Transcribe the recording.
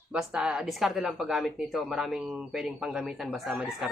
Basta diskarte lang paggamit nito. Maraming pwedeng panggamitan basta madiskarte.